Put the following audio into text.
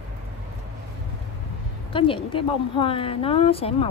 Có những cái bông hoa nó sẽ mọc.